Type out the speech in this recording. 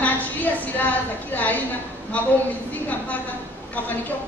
Anaachilia silaha za kila aina, mabomu, mizinga, mpaka kafanikiwa.